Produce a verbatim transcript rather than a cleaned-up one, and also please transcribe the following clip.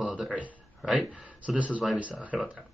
Of the earth, right? So this is why we talk about that.